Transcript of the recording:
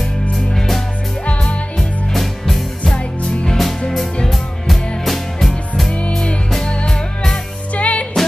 Glassy eyes, in tight jeans with your long hair and your cigarette stained.